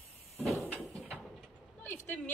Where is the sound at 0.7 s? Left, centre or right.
Centre.